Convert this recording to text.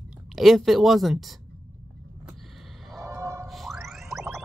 If it wasn't.